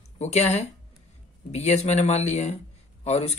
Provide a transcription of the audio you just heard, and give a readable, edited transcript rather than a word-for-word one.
वो क्या है, BS मैंने मान लिया है, और उसके।